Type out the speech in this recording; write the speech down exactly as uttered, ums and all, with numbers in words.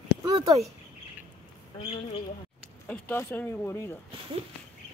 ¿Dónde estoy? En un lugar. Estás en mi guarida. ¿Sí?